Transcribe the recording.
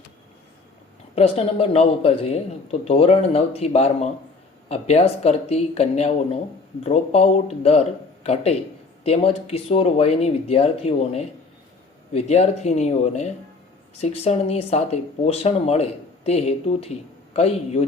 પ્રશ્ન નંબર 9 ઉપર જઈએ તો ધોરણ 9થી 12માં અભ્યાસ કરતી કન્યાઓનો ડ્રોપઆઉટ દર ઘટે તેમજ કિશોર વયની વિદ્યાર્થીનીઓને શિક્ષણની સાથે પોષણ મળે તે હેતુથી કઈ યોજના?